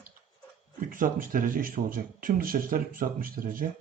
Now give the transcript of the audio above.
360 derece eşit olacak. Tüm dış açılar 360 derece.